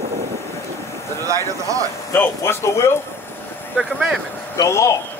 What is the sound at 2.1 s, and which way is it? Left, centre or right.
Speech, left.